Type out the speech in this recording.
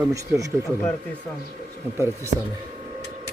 Четвірочкою Федор. Ампер той самий. Ампер ті самі.